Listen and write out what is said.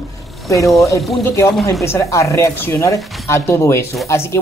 Pero el punto que vamos a empezar a reaccionar a todo eso. Así que